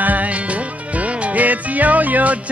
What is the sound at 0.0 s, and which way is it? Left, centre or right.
Music, right.